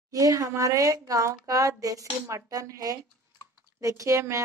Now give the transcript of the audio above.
ये हमारे गांव का देसी मटन है। देखिए, मैं।